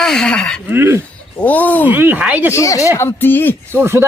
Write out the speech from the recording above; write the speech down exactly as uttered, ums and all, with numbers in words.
ও high রে চুল রে। শান্তি। চুল সুদা।